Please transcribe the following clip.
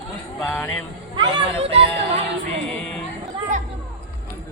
પુષ્પાણિ સમર્પયામિ.